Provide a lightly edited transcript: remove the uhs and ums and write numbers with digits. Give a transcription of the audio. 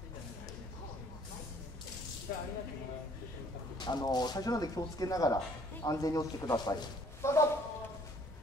最初なんで気をつけながら安全に落ちてください。スタート。